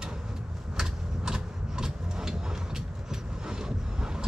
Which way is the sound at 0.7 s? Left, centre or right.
Centre.